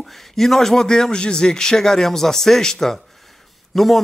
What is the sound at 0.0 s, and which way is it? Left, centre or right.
A man's voice, centre.